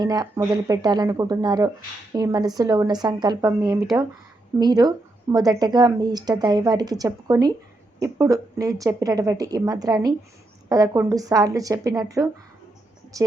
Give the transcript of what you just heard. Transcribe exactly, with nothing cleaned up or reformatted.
మొదలు పెట్టాలనుకుంటున్నారో మీ మనసులో ఉన్న సంకల్పం ఏమిటో మీరు మొదటగా మీ ఇష్ట దైవానికి చెప్పుకొని ఇప్పుడు నేను చెప్పినటువంటి ఈ మంత్రాన్ని పదకొండు సార్లు చెప్పినట్లు.